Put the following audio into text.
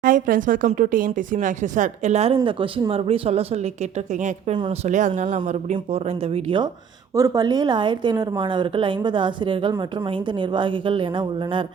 Hi friends, welcome to TNPSC Maths Sat. எல்லோரும் இந்த question மறுபடியும் சொல்ல சொல்லி கேட்டிருக்கீங்க, எக்ஸ்பிளைன் பண்ண சொல்லி. அதனால நான் மறுபடியும் போடுறேன் இந்த வீடியோ. ஒரு பள்ளியில் 1500 மாணவர்கள், 50 ஆசிரியர்கள் மற்றும் 5 நிர்வாகிகள் என உள்ளனர்.